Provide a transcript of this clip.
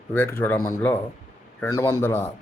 వివేక చూడమణిలో 200.